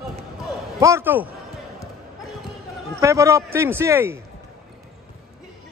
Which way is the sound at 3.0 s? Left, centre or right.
Centre.